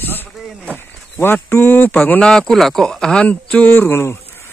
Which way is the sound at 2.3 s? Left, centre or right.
Centre.